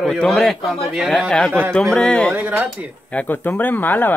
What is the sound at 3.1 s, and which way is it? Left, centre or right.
Speech, left.